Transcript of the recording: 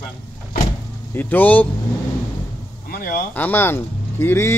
Hidup. Aman ya? Aman. Kiri.